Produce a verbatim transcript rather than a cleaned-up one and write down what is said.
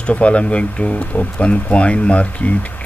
First of all, I'm going to open CoinMarketCap.